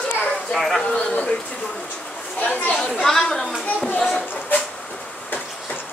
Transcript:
మనం రమ్మని.